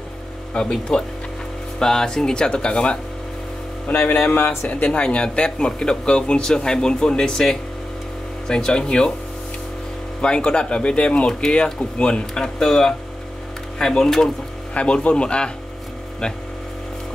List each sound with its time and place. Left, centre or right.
0.6 s speech: centre
4.3 s speech: left
4.6 s speech: left
10.2 s speech: centre
14.7 s speech: left